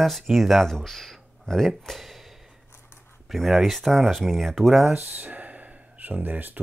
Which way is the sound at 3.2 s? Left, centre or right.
Centre.